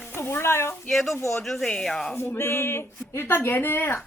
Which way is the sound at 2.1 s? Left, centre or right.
Left.